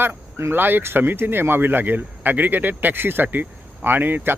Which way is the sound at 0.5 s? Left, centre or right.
Right.